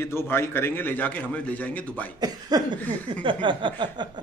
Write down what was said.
ये दो भाई करेंगे, ले जाके हमें ले जाएंगे दुबई।